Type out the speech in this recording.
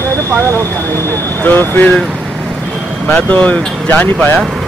तो फिर मैं तो जा नहीं पाया।